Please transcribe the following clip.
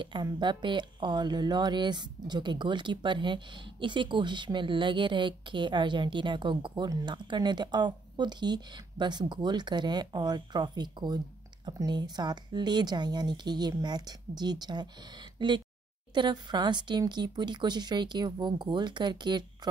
Mbappe और loris जो कि गोलकीपर हैं, इसी कोशिश में लगे रहे कि अर्जेंटीना को गोल ना करने दें और ख़ुद ही बस गोल करें और ट्रॉफ़ी को अपने साथ ले जाएं, यानी कि ये मैच जीत जाएं। लेकिन एक तरफ फ्रांस टीम की पूरी कोशिश रही कि वो गोल करके।